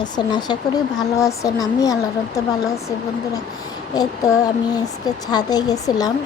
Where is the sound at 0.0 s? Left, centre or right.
Centre.